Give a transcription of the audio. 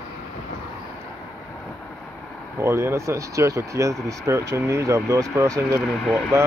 Holy Innocents Church will cater to the spiritual needs of those persons living in Hope.